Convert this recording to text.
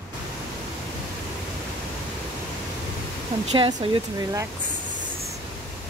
Some chairs for you to relax.